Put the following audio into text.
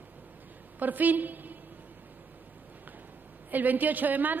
Por fin, el 28 de marzo.